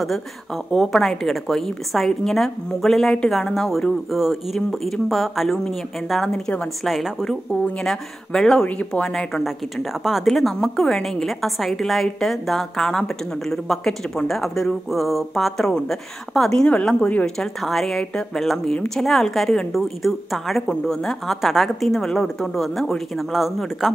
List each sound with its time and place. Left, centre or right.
0.7 s a woman's voice: centre
4.1 s a woman's voice: centre
4.6 s a woman's voice: centre
6.3 s speech: centre
6.8 s a woman's voice: centre
7.8 s speech: centre
8.6 s speech: centre
10.0 s a woman's voice: centre; by 17.3 s left
17.4 s a woman's voice: centre